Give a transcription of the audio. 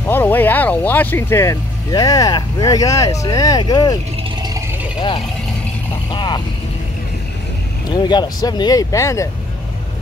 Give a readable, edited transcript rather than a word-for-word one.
All the way out of Washington. Yeah, very nice. Yeah, good. Look at that. And we got a 78 Bandit.